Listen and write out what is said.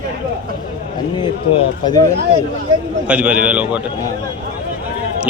అన్నీ 10,000. 10,000 ఒకటి.